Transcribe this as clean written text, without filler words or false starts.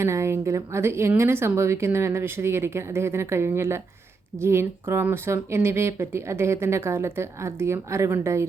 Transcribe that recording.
ആയെങ്കിലും അത് എങ്ങനെ സംഭവിക്കുന്നുവെന്ന് വിശദീകരിക്കാൻ അദ്ദേഹത്തിന് കഴിഞ്ഞില്ല. ജീൻ, ക്രോമസോം എന്നിവയെപ്പറ്റി അദ്ദേഹത്തിന്റെ കാലത്ത് അധികം അറിവുണ്ടായിരുന്നില്ല.